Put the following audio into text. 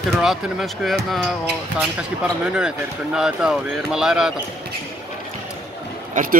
Þeir eru atvinnumennsku hérna og það er kannski bara munurinn, þeir kunna þetta og við erum að læra þetta. Ertu